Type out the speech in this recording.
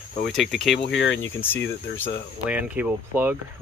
But we take the cable here and you can see that there's a LAN cable plug.